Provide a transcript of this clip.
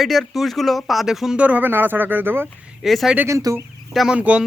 সাইডের তুষগুলো পা দিয়ে সুন্দরভাবে নাড়াচাড়া করে দেবো। এই সাইডে কিন্তু তেমন গন্ধ।